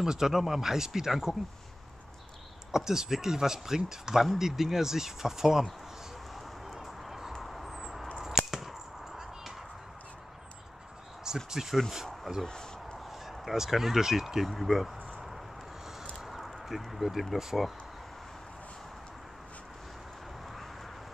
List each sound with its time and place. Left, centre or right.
0.0 s speech: centre
2.7 s speech: centre
6.7 s a sound: centre
7.3 s vehicle: centre
8.3 s whip: centre
11.3 s a sound: centre
12.3 s speech: centre
13.4 s speech: centre
16.3 s a sound: centre
17.4 s speech: centre